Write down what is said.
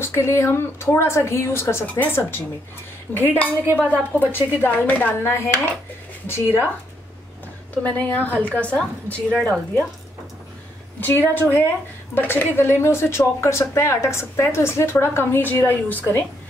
उसके लिए हम थोड़ा सा घी यूज़ कर सकते हैं सब्जी में। घी डालने के बाद आपको बच्चे की दाल में डालना है जीरा। तो मैंने यहाँ हल्का सा जीरा डाल दिया। जीरा जो है बच्चे के गले में उसे चौक कर सकता है, अटक सकता है, तो इसलिए थोड़ा कम ही जीरा यूज़ करें।